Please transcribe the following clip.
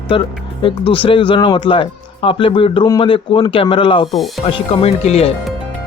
तर एक दुसऱ्या युजरनं म्हटलं आहे, आपल्या बेडरूममध्ये कोण कॅमेरा लावतो, अशी कमेंट केली आहे.